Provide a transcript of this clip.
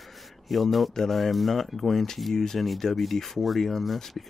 You'll note that I am not going to use any WD-40 on this because